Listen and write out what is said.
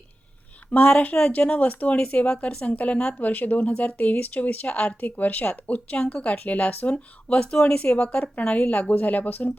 महाराष्ट्र राज्यानं वस्तू आणि सेवा कर संकलनात वर्ष 2023-24च्या आर्थिक वर्षात उच्चांक गाठलेला असून वस्तू आणि सेवा कर प्रणाली लागू झाल्यापासून.